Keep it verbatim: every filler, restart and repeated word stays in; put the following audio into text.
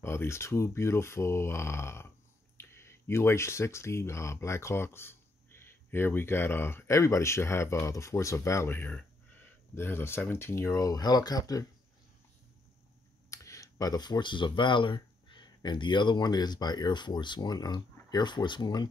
Uh, these two beautiful uh, U H sixty uh, Black Hawks. Here we got, uh, everybody should have uh, the Force of Valor here. There's a seventeen-year-old helicopter by the Forces of Valor, and the other one is by Air Force One. Uh, Air Force One.